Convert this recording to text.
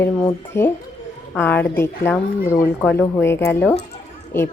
এর মধ্যে আর দেখলাম রোল কলও হয়ে গেল।